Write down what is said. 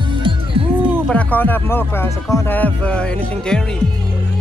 Ooh, but I can't have milk, guys. I can't have anything dairy.